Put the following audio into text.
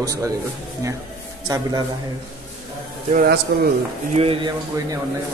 उस गरेको यहाँ चाबी लगाएर राखेको। त्यही भएर आजकल यो एरियामा कोही नै आउन्न।